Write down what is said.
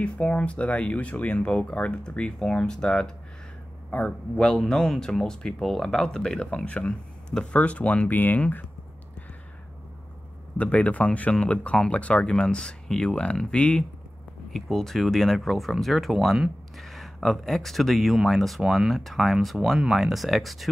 Forms that I usually invoke are the three forms that are well known to most people about the beta function. The first one being the beta function with complex arguments u and v equal to the integral from 0 to 1 of x to the u minus 1 times 1 minus x to